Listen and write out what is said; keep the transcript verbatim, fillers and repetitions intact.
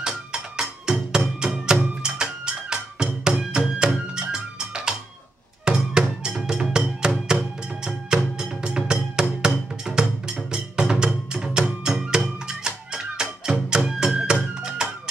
(no speech)